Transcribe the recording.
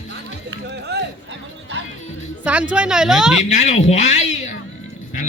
ซันช่วยหน่อยลูก ทีมงานก็หวายแต่